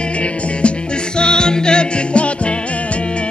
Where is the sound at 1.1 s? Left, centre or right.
Left.